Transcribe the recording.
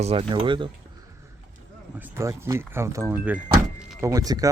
Заднього виду. Ось такий автомобіль. Кому цікаво.